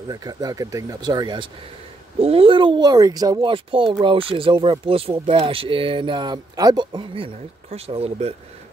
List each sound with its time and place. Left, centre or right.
0.1 s speech: centre